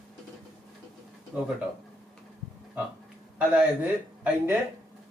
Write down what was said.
നോക്കട്ടോ. അതായത് അതിന്റെ